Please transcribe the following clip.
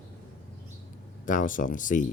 924